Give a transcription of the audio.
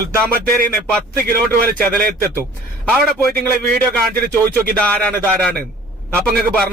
സുൽത്താൻ ബത്തേരിന്ന് 10 kilometre വരെ ചെതലയത്തെത്തും. അവിടെ പോയിട്ട് നിങ്ങളെ വീഡിയോ കാണിച്ചിട്ട് ചോദിച്ചു നോക്കി ഇതാരാണ് ഇതാരാണ്. അപ്പൊ നിങ്ങൾക്ക് പറഞ്ഞു.